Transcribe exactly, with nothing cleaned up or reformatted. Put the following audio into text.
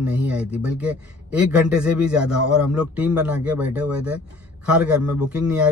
नहीं आई थी, बल्कि एक घंटे से भी ज़्यादा। और हम लोग टीम बना के बैठे हुए थे खारघर में, बुकिंग नहीं आ रही।